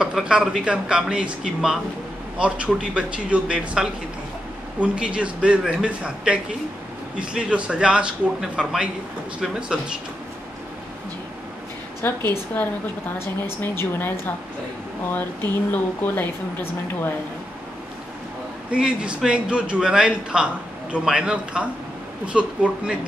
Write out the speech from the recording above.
पत्रकार रविकांत कामड़े, इसकी माँ और छोटी बच्ची जो 1.5 साल की थी, उनकी जिस बेरहमी से हत्या की, इसलिए जो सजा आज कोर्ट ने फरमाई है उसलिए मैं संतुष्ट हूँ। जी सर, आप केस के बारे में कुछ बताना चाहेंगे? इसमें एक जुवेनाइल था और 3 लोगों को लाइफ इम्प्रिजनमेंट हुआ है। देखिए, जिसमें एक जो जुवेनाइल था, जो माइनर था, उस वक्त कोर्ट ने